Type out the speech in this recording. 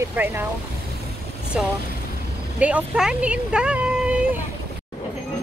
Right now. So, day off time ni Inday.